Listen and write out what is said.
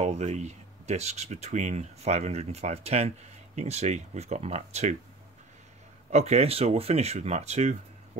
All the disks between 500 and 510, you can see we've got MAT2. Okay, so we're finished with MAT2.